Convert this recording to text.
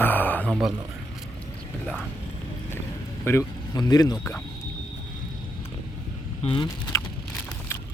നോമ്പ് തുറന്നു. ബിസ്മില്ലാ. ഒരു മുന്തിരി നോക്കുക.